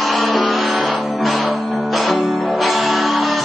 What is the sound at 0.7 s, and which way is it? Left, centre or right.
Music, right.